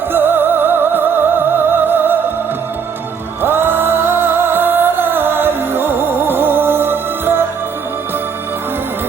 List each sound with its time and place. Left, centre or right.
0.1 s music: right
3.4 s music: right